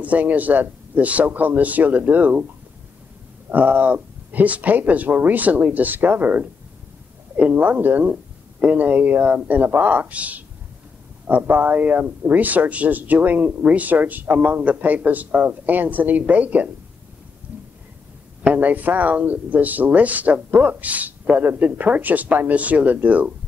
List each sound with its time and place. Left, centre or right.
0.0 s speech: right
3.4 s speech: right
18.5 s speech: right